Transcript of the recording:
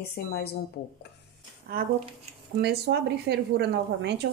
Aquecer mais um pouco. A água começou a abrir fervura novamente, eu